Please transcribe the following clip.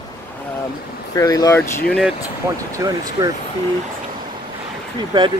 Fairly large unit, 2,200 square feet, 3 bedroom.